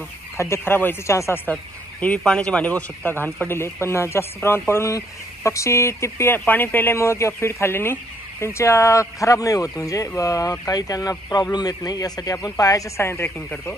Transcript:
खाद्य खराब व्हायचे चान्स असतात. हे बी पाण्याचे भांडे बघू शकता, घाण पडलेले, पण जास्त प्रमाणात पडून पक्षी ते पाणी प्यायल्यामुळं किंवा फीड खाल्ल्याने त्यांच्या खराब नाही होत, म्हणजे काही त्यांना प्रॉब्लेम येत नाही. यासाठी आपण पायाच्या साहाय्याने रॅकिंग करतो.